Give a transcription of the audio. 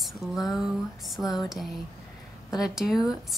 Slow, slow day. But I do